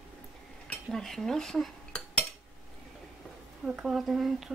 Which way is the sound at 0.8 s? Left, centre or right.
Centre.